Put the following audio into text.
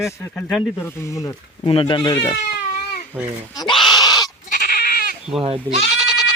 খালি ডান্ডি ধরো তুমি মনের। ওনার ডান্ডার দাও। বহাই দিলাম।